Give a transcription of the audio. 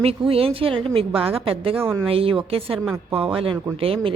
మీకు ఏం చేయాలంటే, మీకు బాగా పెద్దగా ఉన్నాయి ఒకేసారి మనకు పోవాలి అనుకుంటే మీరు